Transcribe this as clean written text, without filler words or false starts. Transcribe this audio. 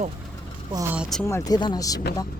와, 정말 대단하십니다.